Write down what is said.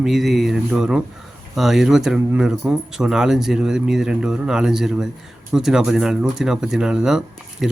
மீதி 2 வரும், 22ன்னு இருக்கும். ஸோ 4 5 20, மீதி 2 வரும், 4 5 20, 144. 144 தான்.